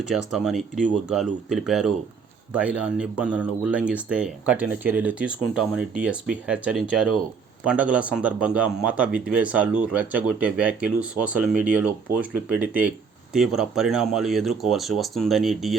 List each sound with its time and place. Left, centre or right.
0.1 s speech: centre